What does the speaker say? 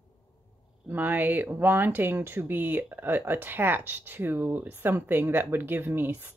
My wanting to be attached to something that would give me